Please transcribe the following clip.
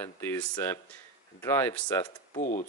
These drive shaft boots.